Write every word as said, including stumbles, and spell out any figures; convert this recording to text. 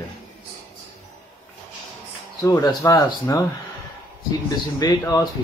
So, das war's, ne? Sieht ein bisschen wild aus.